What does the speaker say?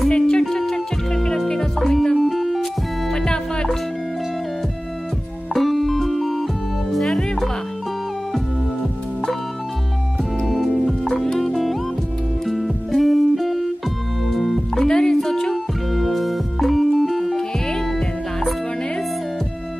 चट चट चट चट करके रख देगा सोम एकदम फटाफट। अरे वाह, इधर ही सोचो। Okay, then last one is.